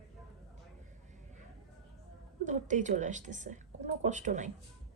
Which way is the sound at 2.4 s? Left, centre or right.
Centre.